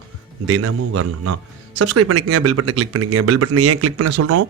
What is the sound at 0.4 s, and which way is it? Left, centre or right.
A man's voice, right.